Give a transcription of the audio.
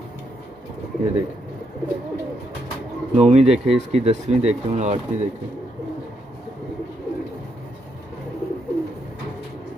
ये देखें, 9वीं देखें इसकी, 10वीं देखें और 8वीं देखें।